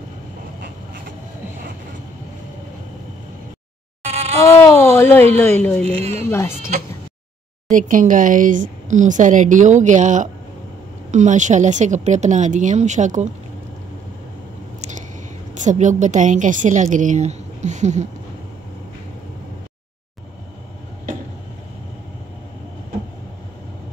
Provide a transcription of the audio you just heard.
ओ लोई लोई लोई लोई, बस ठीक है। देखें गाइस, मूसा रेडी हो गया, माशाल्लाह से कपड़े पहना दिए हैं मूसा को। सब लोग बताएं कैसे लग रहे हैं।